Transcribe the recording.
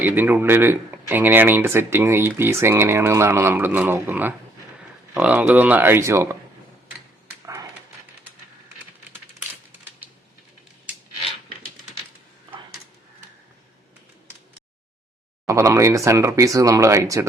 ഇതിന്റെ ഉള്ളിൽ എങ്ങനെയാണ് ഇതിന്റെ സെറ്റിങ്, ഈ പീസ് എങ്ങനെയാണ് എന്നാണ് നമ്മളിന്ന് നോക്കുന്നത്. അപ്പോൾ നമുക്കിതൊന്ന് അഴിച്ചു നോക്കാം. അപ്പോൾ നമ്മളിതിന്റെ സെൻറ്റർ പീസ് നമ്മൾ അഴിച്ചെടുത്തു.